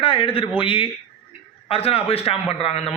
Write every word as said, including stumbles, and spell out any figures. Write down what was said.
எடுத்துகிட்டு போய் அர்ச்சனா போய் ஸ்டாம்ப் பண்ணுறாங்க. இந்த.